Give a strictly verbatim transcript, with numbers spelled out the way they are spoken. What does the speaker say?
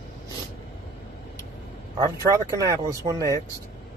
I have to try the Kannapolis one next.